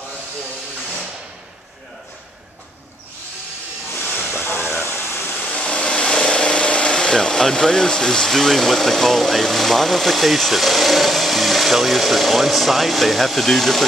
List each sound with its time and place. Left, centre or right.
3.9 s hiss: left
4.5 s a sound: left
4.8 s vehicle: left
5.4 s speech: left; by 13.8 s centre